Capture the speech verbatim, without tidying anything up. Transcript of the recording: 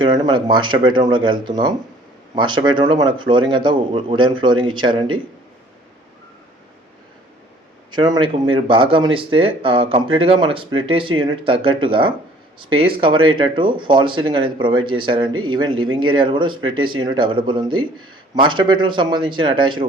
చూడండి, మనకు మాస్టర్ బెడ్రూమ్లోకి వెళ్తున్నాం. మాస్టర్ బెడ్రూమ్లో మనకు ఫ్లోరింగ్ అంతా వుడెన్ ఫ్లోరింగ్ ఇచ్చారండి. చూడండి, మనకు మీరు బాగా గమనిస్తే కంప్లీట్గా మనకు split AC unit తగ్గట్టుగా స్పేస్ కవర్ అయ్యేటట్టు ఫాల్ సీలింగ్ అనేది ప్రొవైడ్ చేశారండి. ఈవెన్ లివింగ్ ఏరియాలో కూడా split AC unit available ఉంది. మాస్టర్ బెడ్రూమ్ సంబంధించిన అటాచ్డ్.